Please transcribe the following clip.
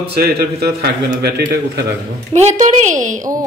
হচ্ছে এটার ভিতরে থাকবে না, ব্যাটারিটা কোথায় রাখবো? ভেতরে। ও।